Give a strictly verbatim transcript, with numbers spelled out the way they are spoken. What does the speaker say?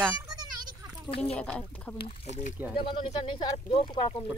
ᱦᱩᱰᱤᱧ ᱜᱮ ᱠᱷᱟᱵᱩᱧ।